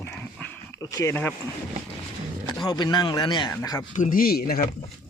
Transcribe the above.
โอเคนะครับ เข้าไปนั่งแล้วเนี่ยนะครับ พื้นที่นะครับ